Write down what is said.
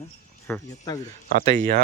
हे तगडे. आता ह्या.